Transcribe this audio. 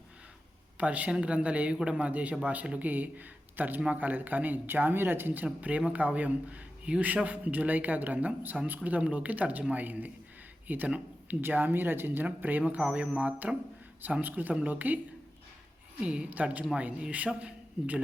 Persian గ్రంథాలు ఏవి కూడా మన దేశ భాషలకి తర్జుమా కాలేదు. కానీ జామీ రచించిన ప్రేమ కావ్యం యూసఫ్ జులైకా గ్రంథం సంస్కృతంలోకి తర్జుమా అయింది. ఇతను జామీ రచించిన ప్రేమ కావ్యం మాత్రం సంస్కృతంలోకి తర్జుమా అయింది, యూసఫ్.